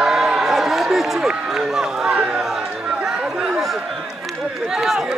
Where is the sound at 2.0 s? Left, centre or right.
Centre.